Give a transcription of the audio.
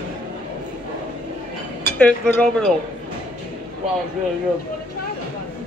It's phenomenal. Wow, it's really good.